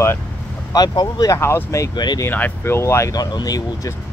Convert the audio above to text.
But I probably a house-made grenadine, I feel like not only will just